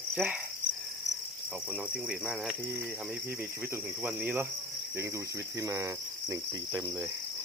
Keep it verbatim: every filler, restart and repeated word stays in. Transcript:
จ้า ขอบคุณน้องจิ้งหรีดมากนะที่ทำให้พี่มีชีวิตจนถึงทุกวันนี้เนาะเลี้ยงดูชีวิตพี่มาหนึ่งปีเต็มเลย